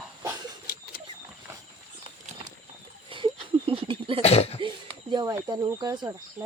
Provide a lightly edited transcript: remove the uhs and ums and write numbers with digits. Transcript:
जेव्हा त्याला उकळ सोडा.